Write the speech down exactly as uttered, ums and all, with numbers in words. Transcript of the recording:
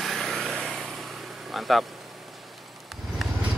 Mantap.